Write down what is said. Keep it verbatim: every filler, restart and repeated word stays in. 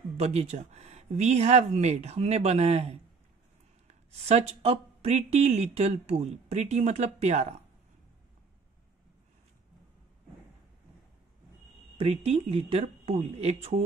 बगीचा। We have made, हमने बनाया है। Such a pretty little pool, pretty मतलब प्यारा, pretty little pool एक छोटा।